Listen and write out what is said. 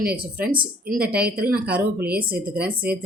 Friends, இந்த டயத்தில் நான் கருவேப்பிலையை சேர்த்துக்கிறேன். சேர்த்து.